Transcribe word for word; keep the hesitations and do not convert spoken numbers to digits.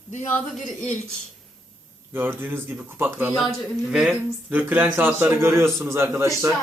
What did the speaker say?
Dünyada bir ilk. Gördüğünüz gibi Kupa Kralı Dünyaca ünlü ve medyum Mustafa Kılıç'ın dökülen kağıtları şovu. Görüyorsunuz arkadaşlar. Muhteşem.